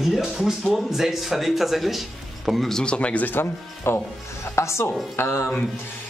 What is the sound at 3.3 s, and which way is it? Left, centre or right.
Speech, left.